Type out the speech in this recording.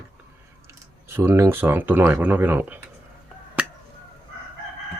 012 ตัวหน่อยพ่อเนาะพี่น้อง